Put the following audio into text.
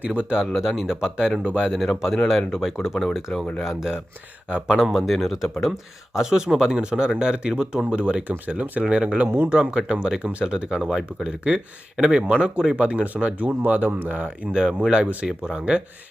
26 தான் இந்த 10,000 ரூபாய், அதே நேரம் 17,000 ரூபாய் கொடுப்பனவு எடுக்கிறவங்க அந்த பணம் வந்து நிறுத்தப்படும். அஸ்வெசும பார்த்தீங்கன்னு சொன்னால் 2029 வரைக்கும் செல்லும். சில நேரங்களில் மூன்றாம் கட்டம் வரைக்கும் செல்றதுக்கான வாய்ப்புகள் இருக்குது. எனவே மனக்குறை பார்த்தீங்கன்னு சொன்னால் ஜூன் மாதம் இந்த மீளாய்வு செய்ய போகிறாங்க.